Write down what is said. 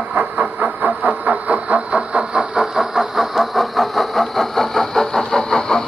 (no speech)